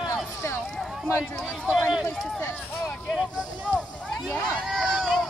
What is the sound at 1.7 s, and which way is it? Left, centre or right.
Run, centre.